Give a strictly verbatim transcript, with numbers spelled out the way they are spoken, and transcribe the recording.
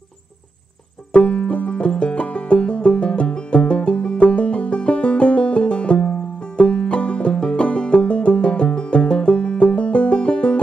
(no speech)